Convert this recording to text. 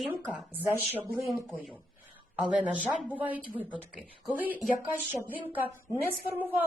За щаблинкою. Але, на жаль, бувають випадки, коли якась щаблинка не сформувала.